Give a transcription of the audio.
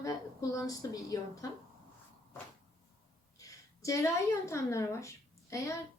Ve kullanışlı bir yöntem. Cerrahi yöntemler var. Eğer